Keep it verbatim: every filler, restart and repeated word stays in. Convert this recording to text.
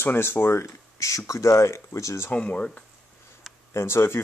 This one is for shukudai, which is homework. And so if you